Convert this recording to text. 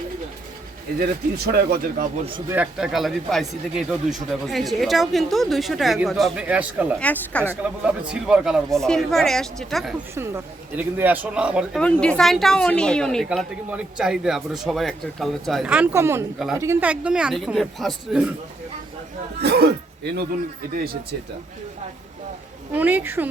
এই যে এটা 300 টাকা গজের কাপড়, শুধু একটা কালারই পাইছি দেখে এটাও 200 টাকা গজ দিয়ে দিলাম। এই যে এটাও কিন্তু 200 টাকা গজ। এটা কিন্তু আপনি ash colour. Ash colour। Ash colour বলতে আপনি সিলভার কালার বলা হয় এটা। সিলভার অ্যাশ যেটা, খুব সুন্দর। এটা কিন্তু অ্যাশও না আবার এটা এবং কিন্তু silver ডিজাইনটাও অনেক colour। এই unique। কালারটা কিন্তু অনেক চাহিদা, আপনারা সবাই একটা কালার চাই। আনকমন, এটা কিন্তু একদমই এটা কিন্তু আনকমন। ফার্স্ট এই নতুন এটা এসেছে এটা। অনেক সুন্দর।